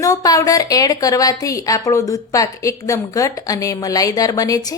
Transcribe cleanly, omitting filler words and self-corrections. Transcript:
નો powder add કરવાથી આપણો દૂધપાક એકદમ ઘટ અને મલાઈદાર બને છે.